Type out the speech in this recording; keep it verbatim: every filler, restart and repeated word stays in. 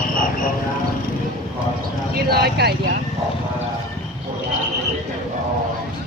กินรอยไก่เดี๋ยว